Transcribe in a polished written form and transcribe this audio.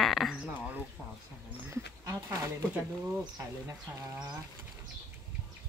หนอลูกสาวฉันอ้าวถ่ายเลยนะจ๊ะลูกถ่ายเลยนะคะ